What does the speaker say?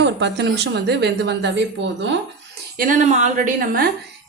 ஒரு 10 நிமிஷம் வந்து வெந்து வந்தாவே போதும். ஏன்னா நம்ம ஆல்ரெடி நம்ம